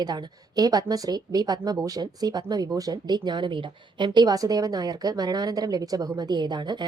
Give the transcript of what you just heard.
ഏതാണ്? A Padmashri, B Padma Bhushan, C Padma Vibhushan, D Jnanpith. MT Vasudevan നായർക്ക് മരണാനന്തരം ലഭിച്ച ബഹുമതി ഏതാണ്?